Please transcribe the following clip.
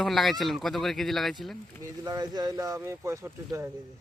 যখন লাগাইছিলেন কত করে কেজি লাগাইছিলেন? বীজ লাগাইছি আইলা আমি 65 টাকা কেজি।